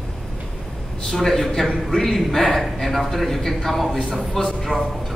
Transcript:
So that you can really map, and after that you can come up with the first draft of the